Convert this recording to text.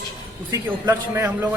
उसी के उपलक्ष्य में हम लोगों।